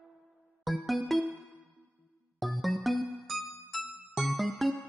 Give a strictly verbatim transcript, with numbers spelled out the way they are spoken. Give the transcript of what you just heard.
(no speech)